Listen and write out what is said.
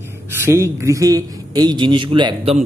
সেই গৃহে এই জিনিসগুলো একদম।